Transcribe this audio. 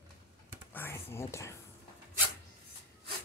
Aí entra.